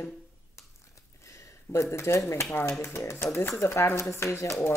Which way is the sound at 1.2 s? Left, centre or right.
Left.